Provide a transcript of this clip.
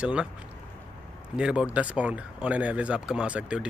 चलना। Near about 10 pound on an average आप कमा सकते हो।